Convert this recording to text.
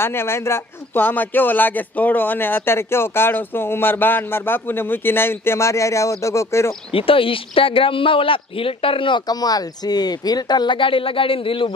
આને વાંદરા, તો આમાં કેવો લાગે છે ધોળો અને અત્યારે કેવો કાળો છું. હું મારા બા ને મારા બાપુને મૂકીને આવીને તે મારી હારે આવો દગો કર્યો. ઈ તો ઇન્સ્ટાગ્રામ માં ઓલા ફિલ્ટર નો કમાલ છે, ફિલ્ટર લગાડી લગાડીને રીલું.